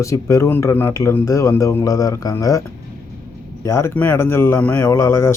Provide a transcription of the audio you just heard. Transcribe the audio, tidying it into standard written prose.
பெருன்ற நாட்டிலேருந்து வந்தவங்களாக தான் இருக்காங்க. யாருக்குமே இடைஞ்சல் இல்லாமல் எவ்வளோ அழகாக.